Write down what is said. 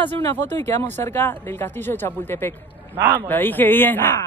Hacer una foto y quedamos cerca del castillo de Chapultepec. ¡Vamos! Lo dije bien.